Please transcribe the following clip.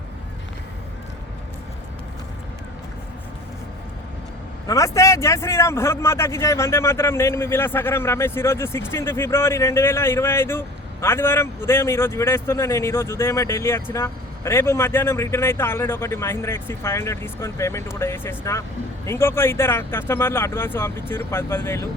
నమస్తే, జై శ్రీరామ్, భరత్ మాతాకి జై, వందే మాతరం. నేను మీ విలాసాగరం రమేష్. ఈరోజు 16 ఫిబ్రవరి 2025 ఆదివారం ఉదయం ఈరోజు విడేస్తున్నా. నేను ఈరోజు ఉదయమే ఢిల్లీ వచ్చిన. రేపు మధ్యాహ్నం రిటర్న్ అయితే ఆల్రెడీ ఒకటి మహీంద్రా XUV 500 తీసుకొని పేమెంట్ కూడా వేసేసిన. ఇంకొక ఇద్దరు కస్టమర్లు అడ్వాన్స్ పంపించారు 10,000.